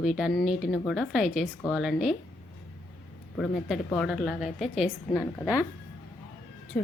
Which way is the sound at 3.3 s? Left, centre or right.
Centre.